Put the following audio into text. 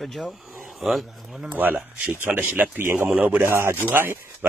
Voilà. She itswa nda shila piya, ngamwonao bo daha hadju hahe.